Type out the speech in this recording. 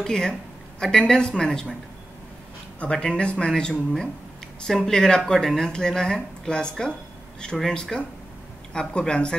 कि है attendance management. अब अटेंडेंस मैनेजमेंट में सिंपली अगर आपको अटेंडेंस लेना है क्लास का, स्टूडेंट्स का, आपको ब्रांच।